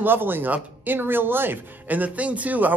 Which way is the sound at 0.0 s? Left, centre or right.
Right.